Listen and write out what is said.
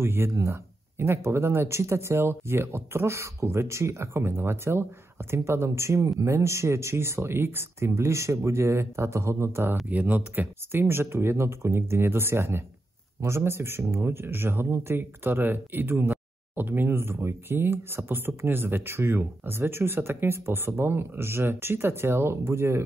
1. Inak povedané, čitateľ je o trošku väčší ako menovateľ a tým pádom čím menšie číslo x, tým bližšie bude táto hodnota k jednotke. S tým, že tú jednotku nikdy nedosiahne. Môžeme si všimnúť, že hodnoty, ktoré idú od minus dvojky, sa postupne zväčšujú. A zväčšujú sa takým spôsobom, že čitateľ bude